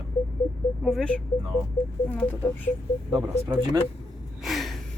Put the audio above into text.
Mówisz? No. No to dobrze. Dobra, sprawdzimy.